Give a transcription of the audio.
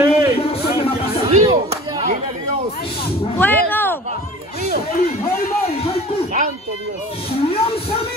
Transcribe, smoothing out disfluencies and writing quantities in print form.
¡Fuego! Santo Dios.